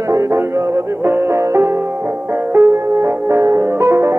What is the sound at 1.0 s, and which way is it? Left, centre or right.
Music, right.